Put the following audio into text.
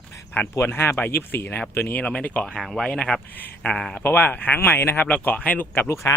ผ่านพวน5 by 24นะครับตัวนี้เราไม่ได้เกาะหางไว้นะครับ เพราะว่าหางใหม่นะครับ เราเกาะให้กับลูกค้า